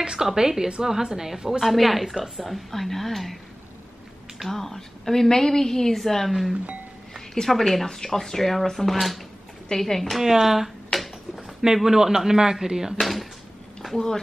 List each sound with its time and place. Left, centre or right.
0.0 s a woman's voice: centre
1.6 s a woman's voice: centre
4.5 s a woman's voice: centre
6.5 s speech: right
7.3 s a woman's voice: centre
10.2 s speech: centre
13.0 s a woman's voice: centre
13.9 s speech: centre